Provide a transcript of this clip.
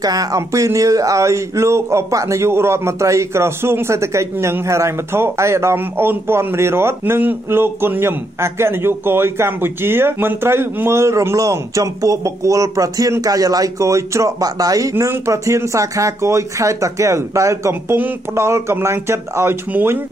ការអំពាវនាវឲ្យលោកឧបនាយករដ្ឋមន្ត្រីក្រសួងសេដ្ឋកិច្ចនិងហិរញ្ញវត្ថុឯកឧត្តមអូន ព័ន្ធមុនីរ័ត្ន និងលោកគុណញឹមអគ្គនាយកគយកម្ពុជា មិនត្រូវមើលរំលងចំពោះបុគ្គលប្រធានការិយាល័យគយច្រកបាក់ដៃ និងប្រធានសាខាគយខេត្តតាកែវ ដែលកំពុងផ្ដល់កម្លាំងចិត្តឲ្យឈ្មួញ។